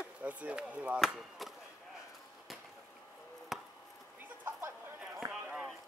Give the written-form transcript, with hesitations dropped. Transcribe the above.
That's it. He lost it. He's a top 5 player in the world.